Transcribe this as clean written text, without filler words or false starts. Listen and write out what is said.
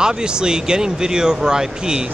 Obviously, getting video over IP